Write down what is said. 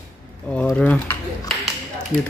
और ये।